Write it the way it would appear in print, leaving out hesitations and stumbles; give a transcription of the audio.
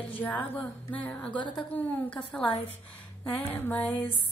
De água, né? Agora tá com Café Life, né? Mas